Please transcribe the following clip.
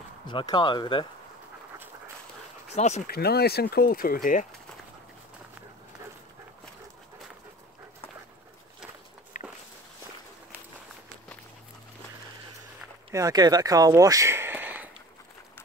There's my car over there. It's nice and cool through here. Yeah, I gave that car a wash.